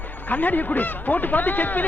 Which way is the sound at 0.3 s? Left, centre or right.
Left.